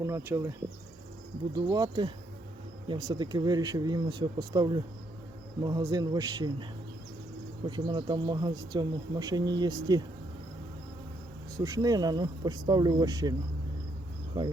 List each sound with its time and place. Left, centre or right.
0.0 s speech: centre
1.5 s speech: centre
7.7 s speech: centre
11.5 s speech: centre
14.3 s speech: centre